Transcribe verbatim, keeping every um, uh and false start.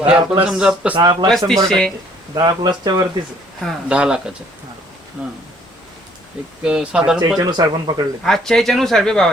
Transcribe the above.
हे आपण समजा पस- दहा प्लस शंभर पस्तीसशे. टक्के. दहा प्लसच्या वरतीच. हा. दहा लाखाच्या. हा. एक अ, साधारण आजच्या याच्यानुसार पण पकडले. आजच्या याच्यानुसार बी भाव.